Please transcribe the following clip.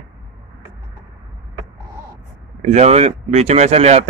जब बीच में से ले आते।